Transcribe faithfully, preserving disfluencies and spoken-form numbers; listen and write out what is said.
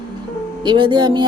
এবারে আমি।